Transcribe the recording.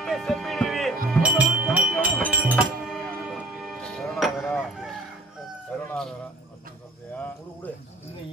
செப்பிடுவீர். கருணாகரா கருணாகரா சொல்றியா?